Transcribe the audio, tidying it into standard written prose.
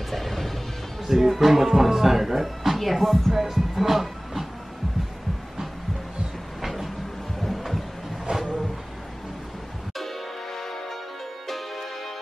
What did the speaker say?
So you pretty much want it centered, right? Yes.